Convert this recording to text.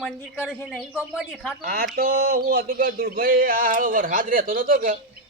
મંદિર કરે છે નહીં ગામમાં દેખાતું. આ તો હું હતું કે ધુળભાઈ, આ હાળો વરસાદ રહેતો નતો કે.